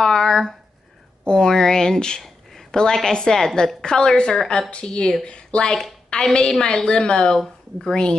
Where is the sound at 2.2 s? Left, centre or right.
Centre.